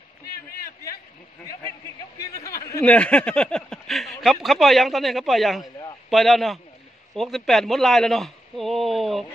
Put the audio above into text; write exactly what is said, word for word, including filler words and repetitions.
เนี่ย เขาเขาปล่อยยังตอนนี้เขาปล่อยยังปล่อยแล้วเนาะ หกสิบแปดหมดลายแล้วเนาะโอ้